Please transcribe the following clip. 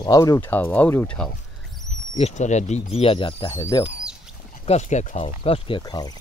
और उठाओ और उठाओ, इस तरह दिया जाता है। लो कस के खाओ, कस के खाओ।